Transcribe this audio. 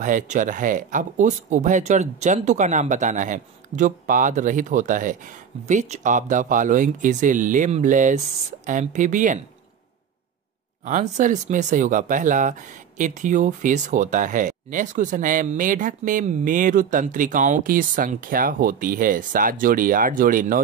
उभयचर है। अब उस उभयचर जंतु का नाम बताना है जो पाद रहित होता है। Which of the following is a limbless amphibian? Answer इसमें सही होगा पहला, इथियोफिस होता है। नेक्स्ट क्वेश्चन है, मेढक में मेरु तंत्रिकाओं की संख्या होती है 7 जोड़ी, 8 जोड़ी, 9।